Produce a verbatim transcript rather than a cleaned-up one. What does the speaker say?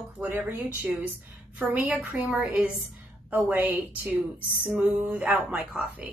Whatever you choose. For me, a creamer is a way to smooth out my coffee.